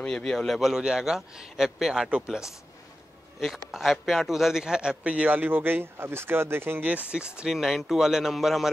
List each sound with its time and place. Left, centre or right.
0.0 s a man's voice: centre
0.6 s a man's voice: centre; by 6.8 s right
6.8 s speech: right
7.5 s speech: centre